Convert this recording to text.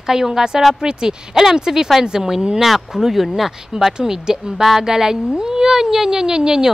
Kayonga, Sarah Pretty, LMTV fans mwenna kulu yonna mbatumidde, mbaagala nnyo nnyo nnyo nnyo nnyo.